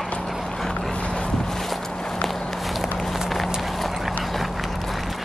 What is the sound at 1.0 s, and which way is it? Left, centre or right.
Boat, left.